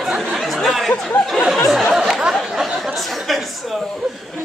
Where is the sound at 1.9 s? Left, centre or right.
Centre.